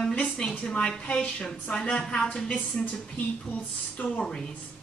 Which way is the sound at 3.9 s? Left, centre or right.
Left.